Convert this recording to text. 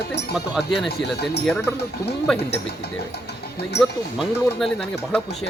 ಮತ್ತು ಅಧ್ಯಯನಶೀಲತೆಯಲ್ಲಿ ಎರಡರಲ್ಲೂ ತುಂಬ ಹಿಂದೆ ಬಿದ್ದಿದ್ದೇವೆ. ಇವತ್ತು ಮಂಗಳೂರಿನಲ್ಲಿ ನನಗೆ ಬಹಳ ಖುಷಿ.